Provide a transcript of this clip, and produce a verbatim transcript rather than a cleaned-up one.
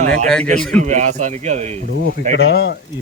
ఏం ఖాయం చేసింది? వ్యాసానికి అది. ఇప్పుడు ఒక ఇక్కడ ఈ.